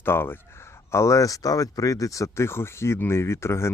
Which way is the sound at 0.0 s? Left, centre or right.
Left.